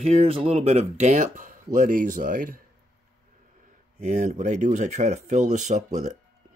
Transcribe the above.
Here's a little bit of damp lead azide. And what I do is I try to fill this up with it.